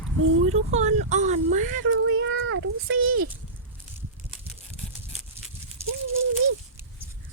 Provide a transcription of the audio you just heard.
โอ้ยทุกคนอ่อนมากเลยอะดูสิ นี่นี่นี่